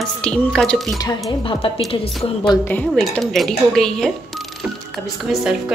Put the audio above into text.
Steam का जो पीठा है, भापा पीठा जिसको हम बोलते हैं, वो एकदम रेडी हो गई है। अब इसको मैं सर्व कर।